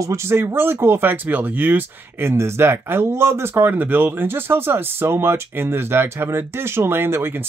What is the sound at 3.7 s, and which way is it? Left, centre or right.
Speech, right.